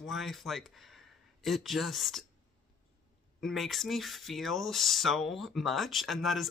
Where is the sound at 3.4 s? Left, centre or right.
Centre.